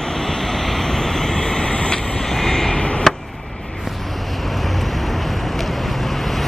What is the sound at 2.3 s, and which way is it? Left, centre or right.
Vehicle, centre.